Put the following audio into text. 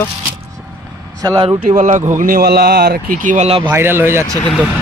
শালা রুটিওয়ালা, ঘুগনিওয়ালা আর কি কিওয়ালা ভাইরাল হয়ে যাচ্ছে কিন্তু।